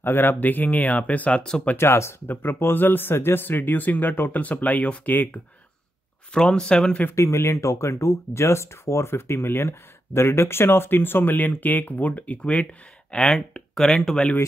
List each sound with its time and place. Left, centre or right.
0.0 s speech: left
1.8 s speech: left
2.2 s speech: left
6.3 s speech: centre
7.2 s speech: left
7.6 s speech: left; by 14.3 s centre